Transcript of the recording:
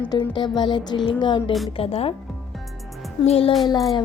ఉంటుంటే భలే థ్రిల్లింగ్గా ఉంటుంది కదా. మీలో ఇలా.